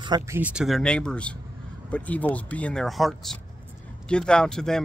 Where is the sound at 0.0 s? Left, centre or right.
Centre.